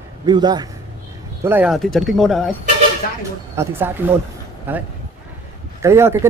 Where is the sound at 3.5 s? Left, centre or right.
Centre.